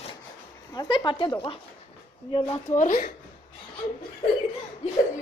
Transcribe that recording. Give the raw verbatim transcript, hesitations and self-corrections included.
Asta e partea a doua. Violator.